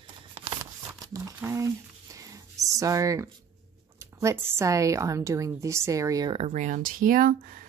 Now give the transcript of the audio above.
Okay, so let's say I'm doing this area around here.